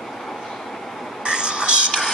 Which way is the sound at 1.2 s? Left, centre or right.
Right.